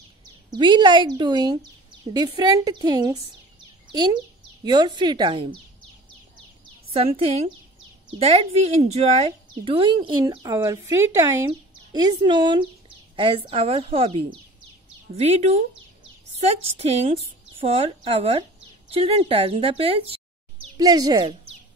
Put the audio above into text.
We like doing different things in your free time. Something that we enjoy doing in our free time is known as our hobby. We do such things for our children. Turn the page. Pleasure.